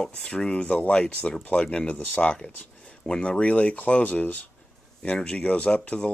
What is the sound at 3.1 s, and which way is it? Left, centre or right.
Speech, centre.